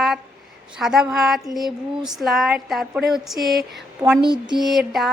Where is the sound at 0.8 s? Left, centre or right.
Centre.